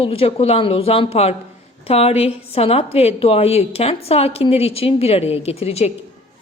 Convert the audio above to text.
Olacak olan Lozan Park, tarih, sanat ve doğayı kent sakinleri için bir araya getirecek.